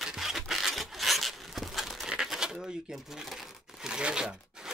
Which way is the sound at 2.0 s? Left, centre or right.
Centre.